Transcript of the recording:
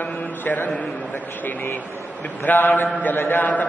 శరం దక్షిణే బిభ్రాణం జలజాత.